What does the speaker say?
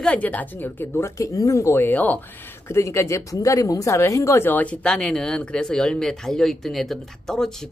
이제 나중에 이렇게 노랗게 익는 거예요. 그러니까 이제 분갈이 몸살을 한 거죠, 집단에는. 그래서 열매 달려있던 애들은 다 떨어지고.